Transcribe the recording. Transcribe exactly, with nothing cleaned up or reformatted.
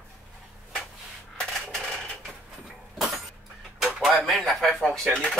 On va pouvoir même la faire fonctionner.